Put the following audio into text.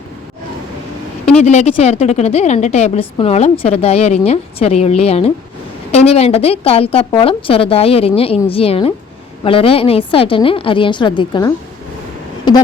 ഇനി ഇതിലേക്ക് ചേർത്തെടുക്കുന്നത് 2 ടേബിൾ സ്പൂണോളം ചെറുതായി അരിഞ്ഞ ചെറിയുള്ളിയാണ്. ഇനി വേണ്ടത് 1/4 കപ്പോളം ചെറുതായി അരിഞ്ഞ ഇഞ്ചിയാണ്. വളരെ നൈസായിട്ട് തന്നെ അരിയാൻ ശ്രദ്ധിക്കണം.